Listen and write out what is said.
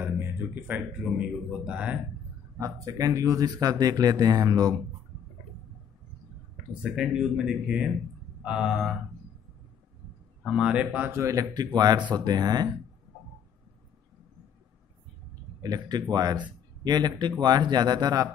में, जो कि फैक्ट्रियों में यूज़ होता है। अब सेकंड यूज़ इसका देख लेते हैं हम लोग। तो सेकंड यूज़ में देखिए, हमारे पास जो इलेक्ट्रिक वायर्स होते हैं, इलेक्ट्रिक वायर्स, ये इलेक्ट्रिक वायर्स ज़्यादातर।